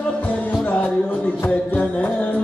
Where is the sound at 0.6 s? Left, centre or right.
Left.